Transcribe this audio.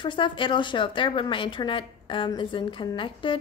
For stuff, it'll show up there, but my internet isn't connected.